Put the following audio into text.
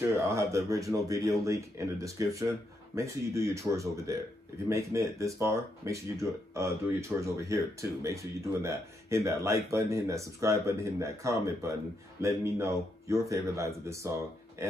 Sure, I'll have the original video link in the description. Make sure you do your chores over there. If you're making it this far, make sure you do your chores over here too. Make sure you're doing that. Hitting that like button, hitting that subscribe button, hitting that comment button. Let me know your favorite lines of this song. And